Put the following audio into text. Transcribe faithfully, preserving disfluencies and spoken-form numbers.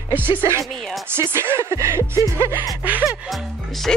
And she said, Let me up. She said, she said, she